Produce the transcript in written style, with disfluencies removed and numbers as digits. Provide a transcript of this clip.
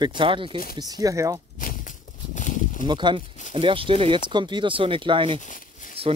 Spektakel geht bis hierher. Und man kann an der Stelle, jetzt kommt wieder so eine kleine, so